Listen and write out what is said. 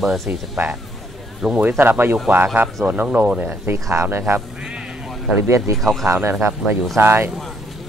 เบอร์ 48 ลุงหมุยสลับมาอยู่ขวาครับ ส่วนน้องโนเนี่ยสีขาวนะครับ คาริเบียนสีขาวๆนะครับ มาอยู่ซ้าย